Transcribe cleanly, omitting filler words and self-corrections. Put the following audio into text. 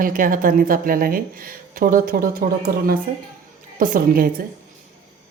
हलक्या हातानेच आपल्याला हे थोडं थोडं थोडं करून असं पसरून घ्यायचं.